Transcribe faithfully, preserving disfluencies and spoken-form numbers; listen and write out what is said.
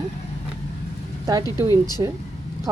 Thirty two inch.